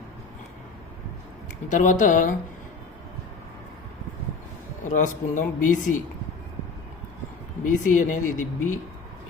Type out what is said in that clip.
తర్వాత రాసుకుందాం BC. BC అనేది ఇది బి.